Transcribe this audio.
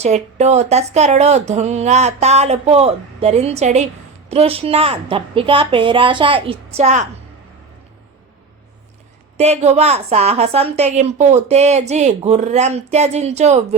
చెట్టు, తస్కరుడు దొంగ, తాలుపు ధరించడి, తృష్ణ దప్పిక, పేరాశ, ఇచ్చ. తెగువ సాహసం, తెగింపు, తేజి గుర్రం, త్యజించు.